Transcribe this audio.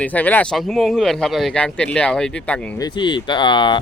ใช้เวลา2 ชั่วโมงเฮือนครับในกลางเต็นท์แล้วให้ติดตั้งเวที